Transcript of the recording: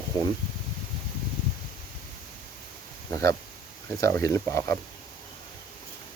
ขุน นะครับ ให้ทราบเห็นหรือเปล่าครับ